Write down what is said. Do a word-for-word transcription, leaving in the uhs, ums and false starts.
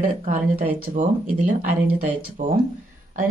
കാലിഞ്ച് തയ്ച്ചു പോകും, ഇതിൽ അരയിഞ്ച് തയ്ച്ചു പോകും. അതിന്.